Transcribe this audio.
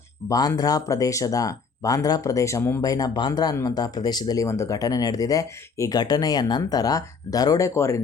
ಬಾಂದ್ರಾ ಪ್ರದೇಶ, ಮುಂಬೈನ ಬಾಂದ್ರಾ ಅನ್ನುವಂತಹ ಪ್ರದೇಶದಲ್ಲಿ ಒಂದು ಘಟನೆ ನಡೆದಿದೆ. ಈ ಘಟನೆಯ ನಂತರ ದರೋಡೆಕೋರರಿಂದ.